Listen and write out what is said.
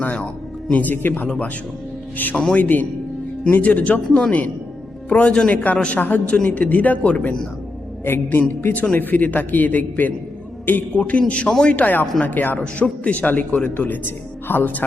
নায়ক। নিজেকে ভালোবাসুন, সময় দিন, নিজের যত্ন নিন, প্রয়োজনে কারো সাহায্য নিতে দ্বিধা করবেন না। একদিন পিছনে ফিরে তাকিয়ে দেখবেন এই কঠিন সময়টাই আপনাকে আরো শক্তিশালী করে তুলেছে। হাল।